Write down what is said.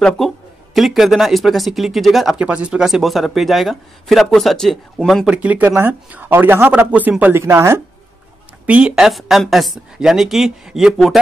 पर आपको क्लिक कर देना। इस प्रकार से क्लिक कीजिएगा, आपके पास इस प्रकार से बहुत सारा पेज आएगा। फिर आपको सर्च उमंग पर क्लिक करना है और यहाँ पर आपको सिंपल लिखना है PFMS, यानी कि ये पोर्टल।